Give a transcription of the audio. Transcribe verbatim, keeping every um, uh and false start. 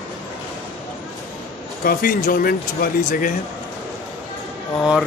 काफ़ी इंजॉयमेंट वाली जगह है। और।